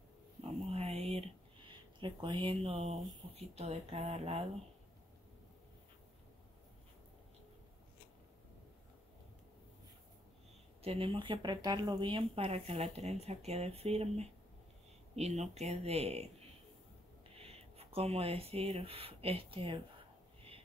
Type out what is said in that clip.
Vamos a ir recogiendo un poquito de cada lado. Tenemos que apretarlo bien para que la trenza quede firme y no quede, como decir,